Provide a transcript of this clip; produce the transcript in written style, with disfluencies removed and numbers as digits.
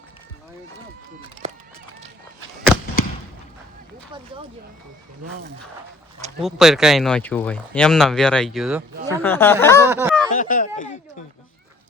ઉપર કઈ ન થયું ભાઈ, એમના વેરાઈ ગયું તો.